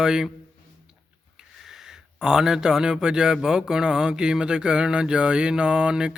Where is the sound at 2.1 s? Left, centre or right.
Centre.